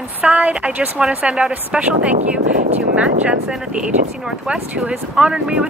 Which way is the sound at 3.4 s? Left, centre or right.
Centre.